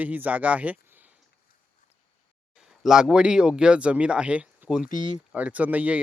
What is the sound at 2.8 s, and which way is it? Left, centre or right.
Speech, centre.